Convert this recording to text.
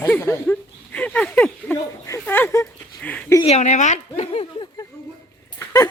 พี่เอี่ยวในวัด